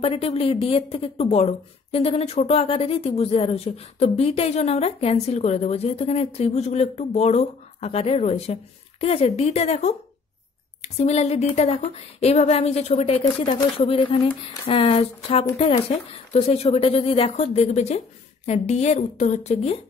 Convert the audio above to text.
Comparatively D এর থেকে একটু বড়, কিন্তু এখানে ছোট আকারেরই ত্রিভুজ দেওয়া রয়েছে। তো বিটা এই জন্য আমরা ক্যান্সেল করে দেবো, যেহেতু এখানে ত্রিভুজগুলো একটু বড় আকারের রয়েছে। ঠিক আছে, ডিটা দেখো, সিমিলারলি ডিটা দেখো, এইভাবে আমি যে ছবিটা এঁকেছি, দেখো ছবির এখানে ছাপ উঠে গেছে। তো সেই ছবিটা যদি দেখো, দেখবে যে ডি এর উত্তর হচ্ছে গিয়ে